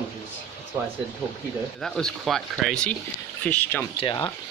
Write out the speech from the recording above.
That's why I said torpedo. That was quite crazy. Fish jumped out.